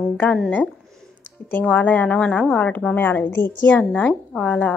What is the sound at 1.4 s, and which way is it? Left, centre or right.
A woman's voice, left.